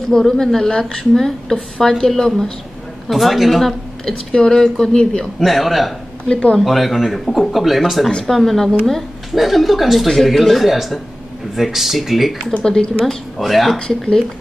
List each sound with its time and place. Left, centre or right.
0.1 s a woman's voice: centre
3.1 s a woman's voice: centre
4.3 s a woman's voice: centre
5.4 s a woman's voice: centre
6.2 s speech: centre
6.6 s a woman's voice: centre
12.6 s a woman's voice: centre
13.0 s a woman's voice: centre
13.7 s a woman's voice: centre